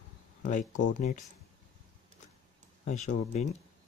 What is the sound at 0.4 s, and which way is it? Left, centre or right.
Speech, left.